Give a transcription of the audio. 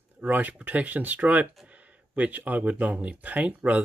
Reich protection stripe, which I would normally paint rather